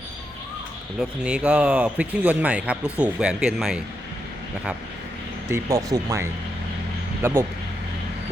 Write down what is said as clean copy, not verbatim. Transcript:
รถคันนี้ก็ฟิตเครื่องยนต์ใหม่ครับลูกสูบแหวนเปลี่ยนใหม่ นะครับ ตีปอกสูบใหม่ ระบบ